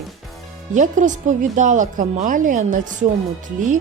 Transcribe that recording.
Як розповідала Камалія, на цьому тлі.